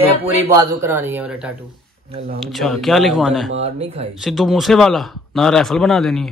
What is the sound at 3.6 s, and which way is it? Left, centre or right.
Speech, right.